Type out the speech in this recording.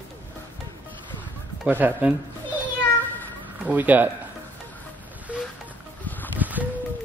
What happened? Yeah. What we got?